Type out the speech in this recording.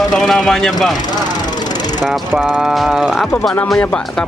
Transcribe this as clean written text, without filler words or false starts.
Tahu namanya, Bang? Kapal apa Pak namanya Pak?